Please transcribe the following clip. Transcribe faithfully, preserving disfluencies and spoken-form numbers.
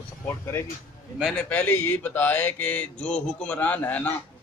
Support करेगी? मैंने पहले यही बताया है कि जो हुक्मरान है ना।